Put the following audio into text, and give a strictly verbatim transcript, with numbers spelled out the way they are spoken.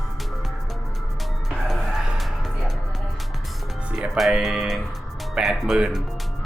เสียไป เสียไป แปดหมื่น